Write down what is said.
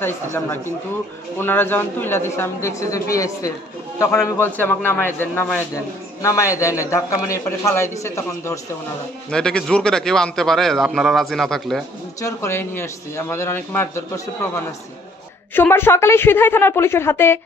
চাইছিলাম না, কিন্তু ওনারা যখন তুইলা দিছে আমি দেখছি যে বিএসএফ, তখন আমি বলছি আমাকে নামায় দেন, নামায় দেন, নামায় দেয় না, ধাক্কা মানে এরপরে ফালাই দিছে, তখন ধরছে ওনারা। না, এটা কি জোর করে কেউ আনতে পারে আপনারা রাজি না থাকলে? জোর করে নিয়ে আসছি, আমাদের অনেক মারধর করছে, প্রমাণ আছে। সোমবার সকালে সিধাই থানার পুলিশের হাতে।